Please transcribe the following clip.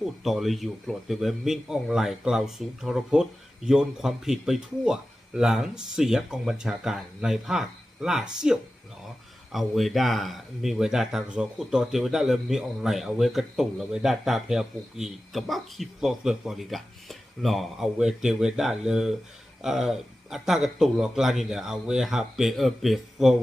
ခိၣ်တီလၢယိၤကျိာ်တဲဝဲ မင်းအောင်လှိုင် กล่าวสุนทรพจน์ โยนความผิดไปทั่ว หลังเสียกองบัญชาการในภาคล่าเสี้ยว အဝဲဒၣ် မ့ၢ်ဝဲဒၣ်တၢ်ကစီၣ်ခိၣ်တီတဲဝဲဒၣ်လၢ မင်းအောင်လှိုင် အဝဲကတိၤလီၤဝဲဒၣ်တၢ်ဖဲအပူၤကွံာ် ကဘၣ်ခံသီသၢသီလံက အဝဲတဲဝဲဒၣ်လၢ အတၢ်ကတိၤလီၤကျါန့ၣ်ဒီး အဝဲဟးပဲာ်အၢပဲာ်သီဝ